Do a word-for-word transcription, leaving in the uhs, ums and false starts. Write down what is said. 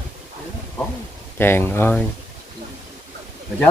Chàng ơi.